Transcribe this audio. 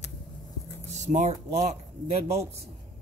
Smartlock deadbolts.